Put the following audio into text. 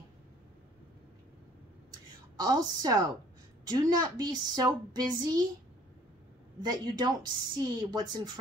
Also, do not be so busy that you don't see what's in front.